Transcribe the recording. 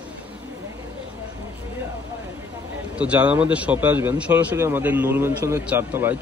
তো যারা আমাদের শপে আসবেন সরাসরি আমাদের নূর ম্যানশনের চারতলায়।